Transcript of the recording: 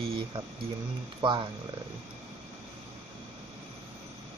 ครับ ยิ้มกว้างเลย